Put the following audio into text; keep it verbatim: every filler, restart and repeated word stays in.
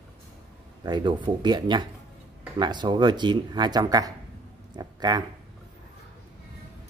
Đầy đủ phụ kiện nha. Mã số G chín hai trăm k. Ép cam.